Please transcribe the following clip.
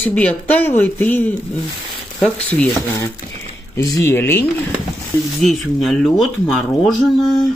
Себе оттаивает и как свежая. Зелень. Здесь у меня лед, мороженое.